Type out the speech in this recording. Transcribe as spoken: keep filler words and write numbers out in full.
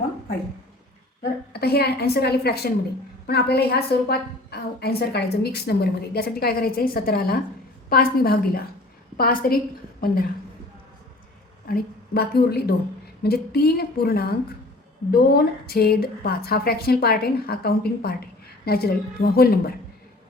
Five. तर आता हे ॲन्सर आले फ्रॅक्शनमध्ये, पण आपल्याला ह्या स्वरूपात ॲन्सर काढायचं मिक्स नंबरमध्ये. त्यासाठी काय करायचं आहे? सतराला पाचनी भाग दिला, पाच त्रिक पंधरा आणि बाकी उरली दोन, म्हणजे तीन पूर्णांक दोन छेद पाच. हा फ्रॅक्शनल पार्ट आहे, हा काउंटिंग पार्ट आहे, नॅचरल किंवा होल नंबर.